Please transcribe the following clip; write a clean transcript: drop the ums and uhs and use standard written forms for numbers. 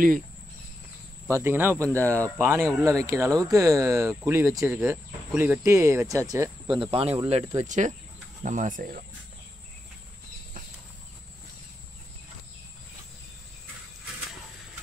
பார்த்தீங்கன்னா இப்போ இந்த பானையை உள்ளே வைக்கிற அளவுக்கு குழி வச்சிருக்கு. குழி வெட்டி வச்சாச்சு. இப்போ இந்த பானையை உள்ளே எடுத்து வச்சு நம்ம செய்யலாம்.